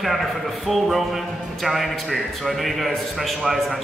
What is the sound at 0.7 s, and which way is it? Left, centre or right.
A man's voice, centre.